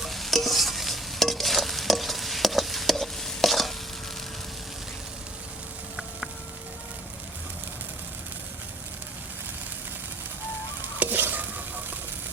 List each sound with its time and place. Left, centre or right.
0.0 s stir: centre
11.0 s stir: right